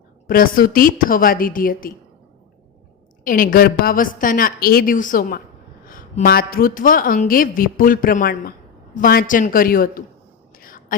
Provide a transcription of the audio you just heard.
પ્રસૂતિ થવા દીધી હતી. એણે ગર્ભાવસ્થાના એ દિવસોમાં માતૃત્વ અંગે વિપુલ પ્રમાણમાં વાંચન કર્યું હતું.